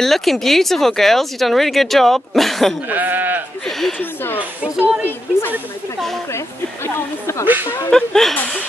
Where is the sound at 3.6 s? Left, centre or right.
Centre.